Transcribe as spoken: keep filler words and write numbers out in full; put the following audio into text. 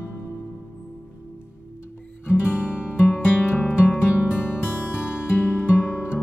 (no speech)